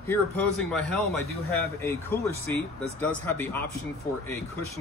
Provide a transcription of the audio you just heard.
Here opposing my helm, I do have a cooler seat. This does have the option for a cushion.